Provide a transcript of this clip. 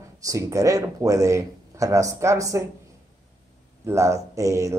Sin querer puede rascarse la